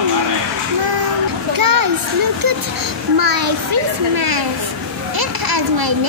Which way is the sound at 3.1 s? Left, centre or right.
Right.